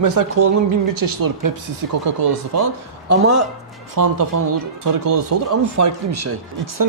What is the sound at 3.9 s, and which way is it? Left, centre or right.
Speech, right.